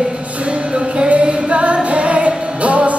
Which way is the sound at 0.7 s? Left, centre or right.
Right.